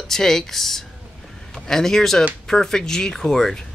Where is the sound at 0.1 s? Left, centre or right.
Centre.